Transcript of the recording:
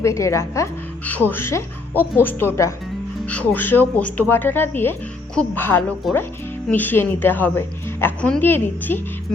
বেটে রাখা সর্ষে ও পোস্তটা। সর্ষে ও পোস্ত বাটাটা দিয়ে খুব ভালো করে মিশিয়ে নিতে হবে। এখন দিয়ে দিচ্ছি।